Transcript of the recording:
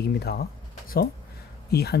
얘기입니다. 그래서 이 한